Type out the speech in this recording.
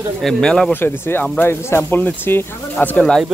এই মেলা বসাই দিছি। আমরা এই স্যাম্পল নিচ্ছি আজকে লাইভে।